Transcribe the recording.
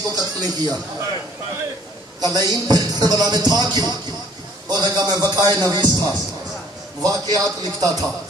को कत्ल नहीं किया। कहा लईन फिर करबला में था क्यों? उसने कहा मैं वकाए नवीस था, वाकयात लिखता था।